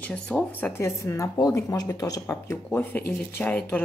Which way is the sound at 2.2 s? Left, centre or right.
Left.